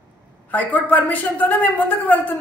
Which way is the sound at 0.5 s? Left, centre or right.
Left.